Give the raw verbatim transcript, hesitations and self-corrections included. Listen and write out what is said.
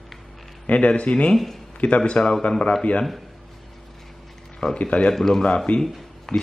Ini dari sini kita bisa lakukan perapian. Kalau kita lihat belum rapi, di